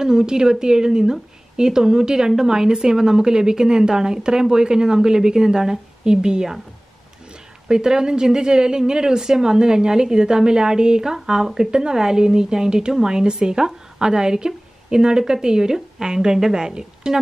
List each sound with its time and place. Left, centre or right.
0.0 s speech: centre
7.6 s speech: centre